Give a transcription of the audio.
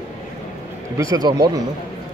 Du bist jetzt auch Model, ne?